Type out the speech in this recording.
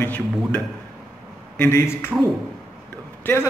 Ichibuda, and it's true. Tese.